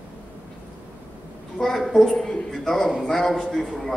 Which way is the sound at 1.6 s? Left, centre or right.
Centre.